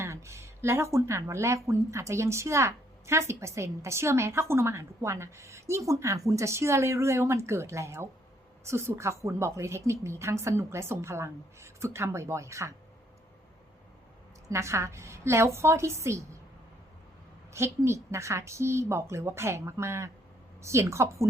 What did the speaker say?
และถ้าคุณอ่านวันแรกคุณอาจจะยังเชื่อ 50%แต่เชื่อไหมถ้าคุณเอามาอ่านทุกวันนะยิ่งคุณอ่านคุณจะเชื่อเรื่อยๆว่ามันเกิดแล้ว สุดๆค่ะคุณบอกเลยเทคนิคนี้ทั้งสนุกและทรงพลัง ฝึกทำบ่อยๆค่ะ นะคะ แล้วข้อที่ 4 เทคนิคนะคะที่บอกเลยว่าแพงมากๆ เขียนขอบคุณ